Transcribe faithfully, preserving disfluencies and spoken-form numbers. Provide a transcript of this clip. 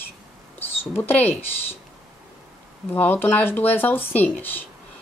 Subo três. Volto nas duas alcinhas.